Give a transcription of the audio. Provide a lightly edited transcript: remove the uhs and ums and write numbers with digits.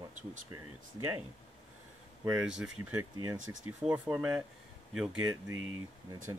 Want to experience the game. Whereas if you pick the N64 format, you'll get the Nintendo.